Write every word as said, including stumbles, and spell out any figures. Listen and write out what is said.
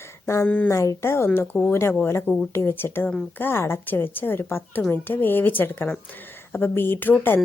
നന്നായിട്ട് ഒന്ന് കൂന പോലെ കൂട്ടി വെച്ചിട്ട് നമുക്ക് അടച്ച് വെച്ച് ഒരു പത്ത് മിനിറ്റ് വേവിച്ചെടുക്കണം. അപ്പോൾ ബീട്രൂട്ട്.